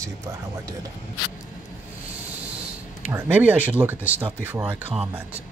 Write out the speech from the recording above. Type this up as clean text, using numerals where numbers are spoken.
See how I did. All right, maybe I should look at this stuff before I comment.